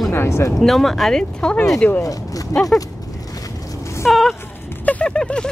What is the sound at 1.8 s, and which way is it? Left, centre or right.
Speech, left.